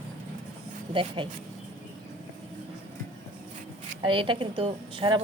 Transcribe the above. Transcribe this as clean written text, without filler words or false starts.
দেখাই। আর এটা কিন্তু সারা।